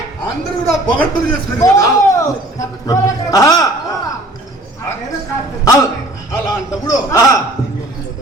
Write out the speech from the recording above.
అందరూ కూడా పొగడ్తలు చేసుకున్నారు. ఆహా. అవును. అలాంటప్పుడు ఆహా.